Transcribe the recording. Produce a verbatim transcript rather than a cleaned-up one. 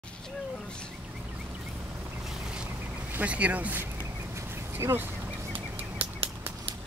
Skittles. Where's Skittles? Skittles.